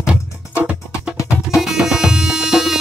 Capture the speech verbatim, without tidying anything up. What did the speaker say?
(no speech)